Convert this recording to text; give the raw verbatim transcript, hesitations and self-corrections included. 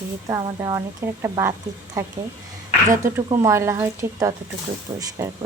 যেহেতু আমাদের অনেকের একটা বাতিক থাকে, যতটুকু ময়লা হয় ঠিক ততটুকুই পরিষ্কার করি।